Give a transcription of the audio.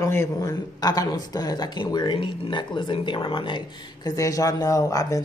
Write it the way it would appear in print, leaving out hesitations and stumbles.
Don't have on, I got on studs. I can't wear any necklace, anything around my neck. Because as y'all know, I've been